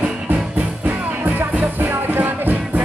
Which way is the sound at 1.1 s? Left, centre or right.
Right.